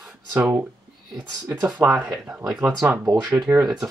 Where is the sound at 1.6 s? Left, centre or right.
Centre.